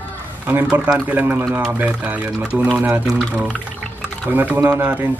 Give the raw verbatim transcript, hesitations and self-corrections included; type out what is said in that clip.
Ang importante lang naman mga kabeta, yun, matunaw natin to. Pag natunaw natin